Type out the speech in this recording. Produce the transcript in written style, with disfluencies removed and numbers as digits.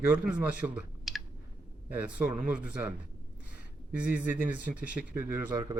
Gördünüz mü, açıldı. Evet, sorunumuz düzeldi. Bizi izlediğiniz için teşekkür ediyoruz arkadaşlar.